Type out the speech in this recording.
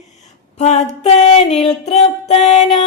ഭക്തനിൽ തൃപ്തനാ.